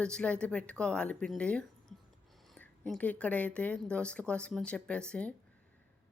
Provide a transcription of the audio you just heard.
ఫ్రిడ్జ్లో అయితే పెట్టుకోవాలి పిండి. ఇంకా ఇక్కడైతే దోశల కోసం అని చెప్పేసి.